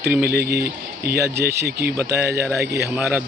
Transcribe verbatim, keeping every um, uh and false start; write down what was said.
मिलेगी या जैसे कि बताया जा रहा है कि हमारा।